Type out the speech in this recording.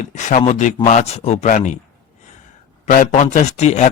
সামুদ্রিক মাছ ও প্রাণী। প্রায় 50টি।